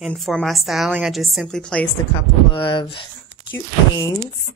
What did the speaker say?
And for my styling, I just simply placed a couple of cute pins.